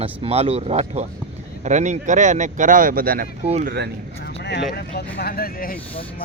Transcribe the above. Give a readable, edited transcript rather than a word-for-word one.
માલુ Rathwa running કરે અને કરાવે બધાને ફૂલ રનિંગ. એટલે.